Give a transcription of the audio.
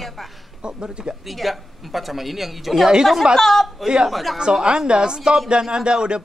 Pak. Oh, baru tiga. Tiga, empat sama ini yang hijau. Iya, itu empat. Iya. Oh, itu empat. So Anda stop dan Anda udah.